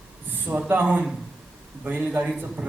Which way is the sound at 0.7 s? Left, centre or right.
Right.